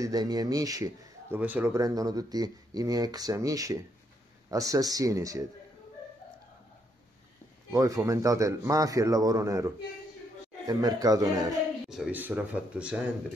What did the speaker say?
Dai miei amici, dove se lo prendono tutti i miei ex amici. Assassini siete. Voi fomentate mafia e lavoro nero e mercato nero. Se avessero fatto sempre.